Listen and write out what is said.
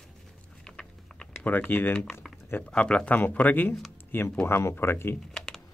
Por aquí dentro, aplastamos por aquí y empujamos por aquí.